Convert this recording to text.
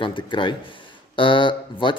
Te kry. Wat